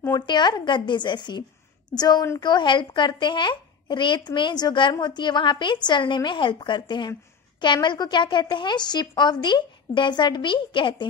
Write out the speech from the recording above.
मोटे और गद्दे जैसी, जो उनको हेल्प करते हैं रेत में जो गर्म होती है वहाँ पे चलने में हेल्प करते हैं। कैमल को क्या कहते हैं? Ship of the desert भी कहते।